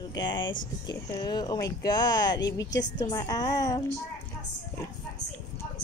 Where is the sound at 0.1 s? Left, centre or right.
Centre.